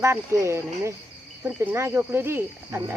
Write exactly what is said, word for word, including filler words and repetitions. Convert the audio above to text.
บ้านแก่นั่นไหมเพิ่นเป็นนายกเลยดิอัน